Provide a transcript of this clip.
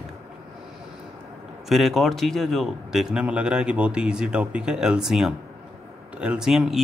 फिर एक और चीज़ है जो देखने में लग रहा है कि बहुत ही इजी टॉपिक है, एलसीएम। तो एलसीएम।